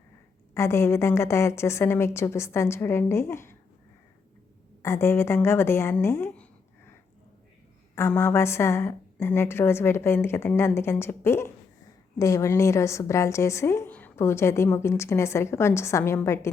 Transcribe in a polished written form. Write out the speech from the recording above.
అదే విధంగా తయారు చేసాను, మీకు చూపిస్తాను చూడండి. అదేవిధంగా ఉదయాన్నే అమావాస్య నిన్నటి రోజు వెళ్ళిపోయింది కదండి, అందుకని చెప్పి దేవుళ్ళని ఈరోజు శుభ్రాలు చేసి పూజ అది ముగించుకునేసరికి కొంచెం సమయం పట్టింది.